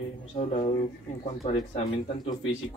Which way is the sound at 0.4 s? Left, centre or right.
Left.